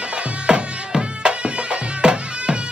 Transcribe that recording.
(no speech)